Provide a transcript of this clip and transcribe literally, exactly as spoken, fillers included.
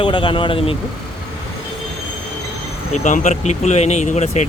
కూడా కనబడదు మీకు. ఈ బంపర్ క్లిప్పులు అయినా ఇది కూడా సెట్.